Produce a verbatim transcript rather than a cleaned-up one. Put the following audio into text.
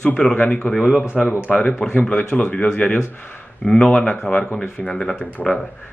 Súper orgánico de hoy va a pasar algo padre. Por ejemplo, de hecho los videos diarios no van a acabar con el final de la temporada.